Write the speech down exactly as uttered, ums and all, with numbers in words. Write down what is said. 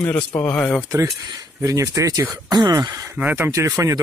Располагаю. Во-вторых, вернее, в-третьих, на этом телефоне.